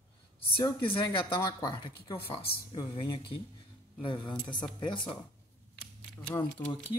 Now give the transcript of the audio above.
Se eu quiser engatar uma quarta, o que que eu faço? Eu venho aqui, levanto essa peça, ó. Levantou aqui,